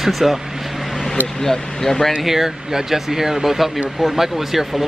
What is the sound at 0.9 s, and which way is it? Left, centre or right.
Vehicle, centre.